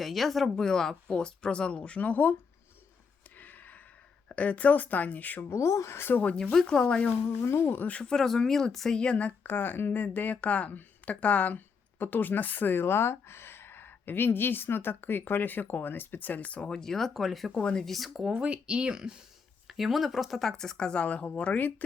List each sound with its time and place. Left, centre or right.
0.0 s speech: centre; by 2.3 s left
3.3 s a sound: left
4.3 s speech: left
5.5 s speech: left
6.0 s a woman's voice: left
6.2 s speech: centre
7.2 s a woman's voice: left
8.0 s speech: centre
9.0 s a woman's voice: left
16.6 s speech: centre
18.2 s speech: centre; by 21.8 s left